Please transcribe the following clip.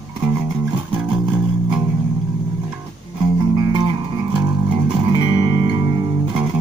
(no speech)